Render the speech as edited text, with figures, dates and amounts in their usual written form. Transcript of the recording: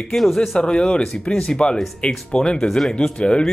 Que los desarrolladores y principales exponentes de la industria del